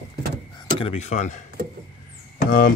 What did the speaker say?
It's gonna be fun.